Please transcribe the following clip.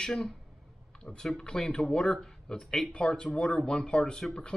Of SuperClean to water. So it's 8 parts of water, 1 part of SuperClean.